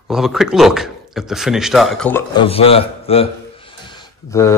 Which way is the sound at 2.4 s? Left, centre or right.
Centre.